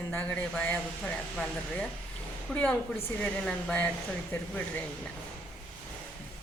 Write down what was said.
ಹಿಂದಾಗಡೆ ಬಾಯಾಗ ತೊಳ್ಯಾಕೆ ಬಂದ್ರಿ. ಕುಡಿಯೋಂಗೆ ಕುಡಿಸಿದೆ ರೀ, ನನ್ನ ಬಾಯಾಗ ತೊಳಿತೀರಿ ಬಿಡ್ರಿ ಇನ್ನು.